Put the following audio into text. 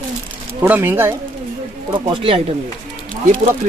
थोड़ा महंगा है, थोड़ा कॉस्टली आइटम है ये पूरा।